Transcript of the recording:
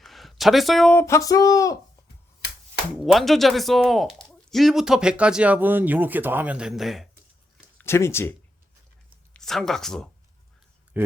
잘했어요. 박수! 완전 잘했어. 1부터 100까지 합은 이렇게 더하면 된대. 재밌지? 삼각수.